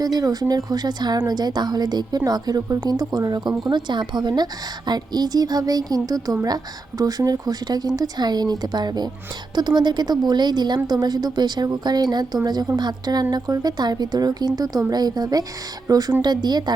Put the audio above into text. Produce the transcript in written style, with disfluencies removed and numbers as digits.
যদি রসুনের খোসা ছাড়ানো যায় তাহলে দেখবে নখের উপর কিন্তু কোনো রকম কোনো চাপ হবে না, আর ইজিভাবেই কিন্তু তোমরা রসুনের খোসাটা কিন্তু ছাড়িয়ে নিতে পারবে। তো তোমাদেরকে তো বলেই দিলাম, তোমরা শুধু প্রেশার কুকারে না, তোমরা যখন ভাতটা রান্না করবে তার ভিতরেও কিন্তু তোমরা এভাবে রসুনটা দিয়ে তার